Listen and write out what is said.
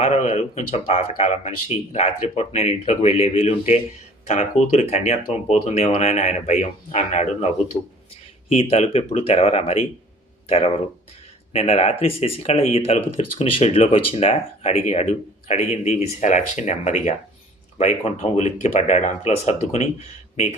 రామారావు గారు కొంచెం పాతకాలం మనిషి. రాత్రిపూట నేను ఇంట్లోకి వెళ్ళే వీలుంటే తన కూతురి కన్యత్వం పోతుందేమోనని ఆయన భయం అన్నాడు నవ్వుతూ. ఈ తలుపు ఎప్పుడు తెరవరా మరి? తెరవరు. నిన్న రాత్రి శశికళ ఈ తలుపు తెరుచుకుని షెడ్లోకి వచ్చిందా? అడిగింది విశాలాక్షి నెమ్మదిగా. వైకుంఠం ఉలిక్కి పడ్డాడు. అంతలో సర్దుకుని మీ